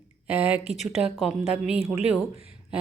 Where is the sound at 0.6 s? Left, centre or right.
Left.